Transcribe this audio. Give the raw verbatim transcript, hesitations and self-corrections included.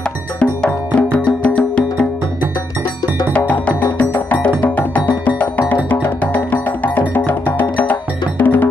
(no speech)